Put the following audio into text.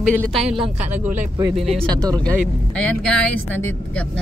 Binili tayong langka na gulay, pwede na yun sa tour guide. Ayan guys, nandito.